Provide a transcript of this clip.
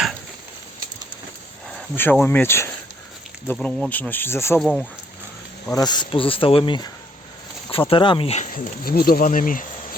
Musiałem mieć dobrą łączność ze sobą oraz z pozostałymi kwaterami wbudowanymi.